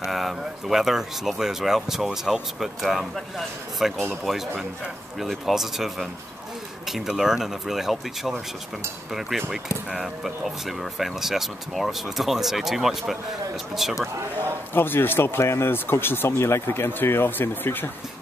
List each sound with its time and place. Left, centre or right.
0.0 s speech: centre
9.5 s speech: centre
14.7 s speech: left